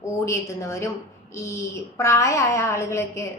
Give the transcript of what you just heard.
ഓടിയെത്തുന്നവരും ഈ പ്രായമായ ആളുകളൊക്കെ.